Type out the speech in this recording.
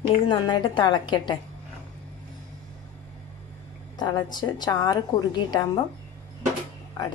ഇനി ഇത് നന്നായിട്ട് തിളയ്ക്കട്ടെ. തിളച്ച് ചാറ് കുറുകിയിട്ടാകുമ്പോൾ.